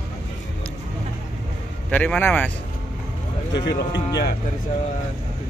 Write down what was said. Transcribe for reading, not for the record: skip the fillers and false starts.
Dari mana, Mas? Dari Rohingya. Dari Jawa.